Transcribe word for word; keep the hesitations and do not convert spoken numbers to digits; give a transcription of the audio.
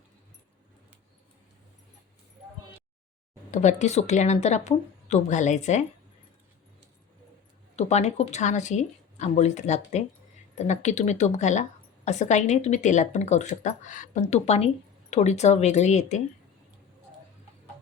तर वरती सुकल्यानंतर आपण तूप घालायचं आहे. तुपाने खूप छान अशी आंबोळी लागते, तर नक्की तुम्ही तूप घाला. असं काही नाही, तुम्ही तेलात पण करू शकता, पण तुपाने थोडी चव वेगळी येते.